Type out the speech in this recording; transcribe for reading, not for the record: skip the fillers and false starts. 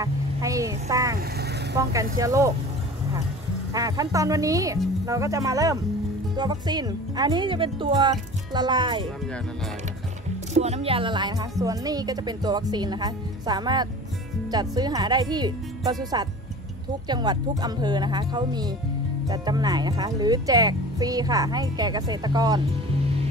ให้สร้างป้องกันเชื้อโรคค่ะขั้นตอนวันนี้เราก็จะมาเริ่มตัววัคซีน อันนี้จะเป็นตัวละลาย น้ำยาละลายนะครับ ตัวน้ำยาละลายนะคะ ส่วนนี้ก็จะเป็นตัววัคซีนนะคะ สามารถ จัดซื้อหาได้ที่ปศุสัตว์ ทุกจังหวัดทุกอำเภอนะคะ เขามีจัดจำหน่ายนะคะ หรือแจกฟรีค่ะ ให้แก่เกษตรกร